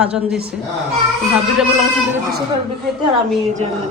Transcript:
আজান দিছে, ভাবিরা বললাম ওখান থেকে কিছু রুটি খাইতে, আর আমি যে।